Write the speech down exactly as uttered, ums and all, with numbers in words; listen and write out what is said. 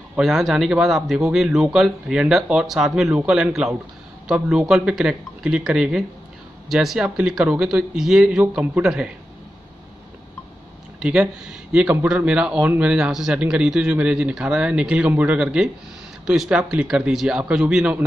और यहाँ जाने के बाद आप देखोगे लोकल रेंडर और साथ में local and cloud. तो आप लोकल पे क्लिक करेंगे। जैसे आप क्लिक करोगे तो ये जो कंप्यूटर है, ठीक है, ये कंप्यूटर मेरा ऑन, मैंने जहाँ से सेटिंग करी थी जो मेरे जी दिखा रहा है निखिल कंप्यूटर करके, तो इस पर आप क्लिक कर दीजिए। आपका जो भी।